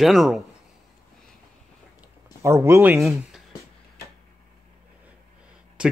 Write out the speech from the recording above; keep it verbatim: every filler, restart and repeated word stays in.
General are willing to